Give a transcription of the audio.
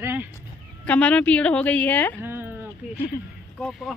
कमर में पीड़ हो गई है। हाँ, को।